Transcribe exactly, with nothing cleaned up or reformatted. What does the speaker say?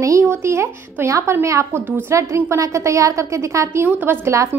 नहीं होती है। तो यहाँ पर मैं आपको दूसरा ड्रिंक बनाकर तैयार करके दिखाती हूँ। तो बस गिलास में।